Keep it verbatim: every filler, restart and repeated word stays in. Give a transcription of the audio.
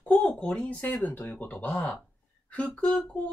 抗コリン成分ということは、副交